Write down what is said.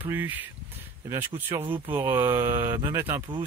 Plu, eh bien, je compte sur vous pour me mettre un pouce.